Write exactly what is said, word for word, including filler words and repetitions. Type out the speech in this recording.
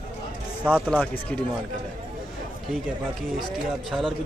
सात लाख इसकी डिमांड कर रहे हैं, ठीक है। बाकी इसकी आप झालर भी।